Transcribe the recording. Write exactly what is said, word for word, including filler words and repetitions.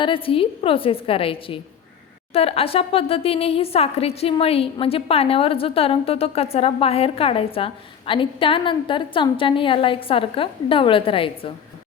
तरच ही प्रोसेस करायची. तर अशा पद्धतीने ही साखरेची मळी म्हणजे पाण्यावर जो तरंगतो तो कचरा बाहेर काढायचा आणि त्यानंतर चमच्याने याला एकसारखं ढवळत राहायचं.